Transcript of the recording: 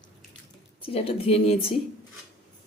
চিড়াটা ধুয়ে নিয়েছি।